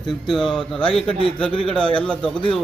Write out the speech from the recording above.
ರಾಗಿ ಕಡ್ಡಿ, ತೊಗರಿ ಗಿಡ ಎಲ್ಲ ತೆಗೆದು.